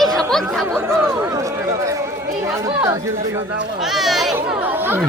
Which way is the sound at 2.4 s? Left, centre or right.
Right.